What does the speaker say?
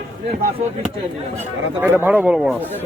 এটা ভালো বড় বড়।